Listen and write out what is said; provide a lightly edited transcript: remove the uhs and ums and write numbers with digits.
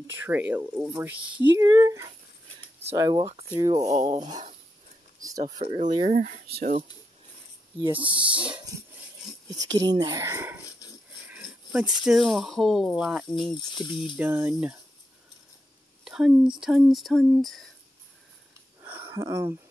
Trail over here. So I walked through all stuff earlier. So yes, it's getting there. But still a whole lot needs to be done. Tons, tons, tons.